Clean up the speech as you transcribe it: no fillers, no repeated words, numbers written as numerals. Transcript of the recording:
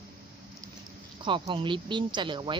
ขอบของริบบิ้นจะเหลือไว้